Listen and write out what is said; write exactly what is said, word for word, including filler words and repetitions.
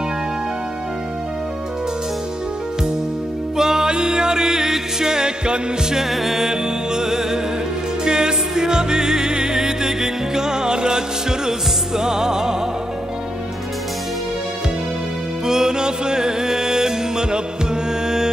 Pagliaricce e cancelle, che stia vita che in cara ci sta, per una femmina bella.